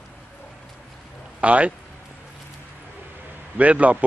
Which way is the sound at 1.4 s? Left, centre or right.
Right.